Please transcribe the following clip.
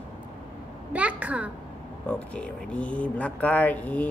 Black car. Okay, ready? Black car.